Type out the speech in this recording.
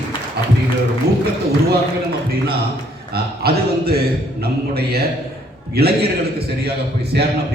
அப்படிங்கிற ஒரு ஊக்கத்தை உருவாக்கணும் அப்படின்னா அது வந்து நம்முடைய இளைஞர்களுக்கு சரியாக போய் சேரணும்.